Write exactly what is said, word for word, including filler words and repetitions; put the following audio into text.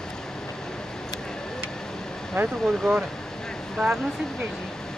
Ето го отгоре. Бавно се движи.